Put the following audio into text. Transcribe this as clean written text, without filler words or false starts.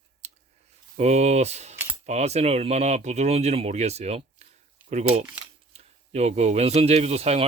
방아쇠는 얼마나 부드러운지는 모르겠어요. 그리고 요 그 왼손잡이도 사용할.